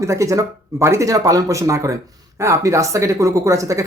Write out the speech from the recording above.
তাকে যেন বাড়িতে যেন পালন পোষণ না করেন। হ্যাঁ, আপনি রাস্তাঘাটে কোনো কুকুর আছে তাকে